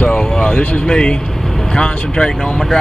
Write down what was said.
So this is me concentrating on my